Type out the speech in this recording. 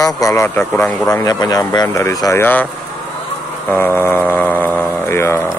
Kalau ada kurang-kurangnya penyampaian dari saya, ya.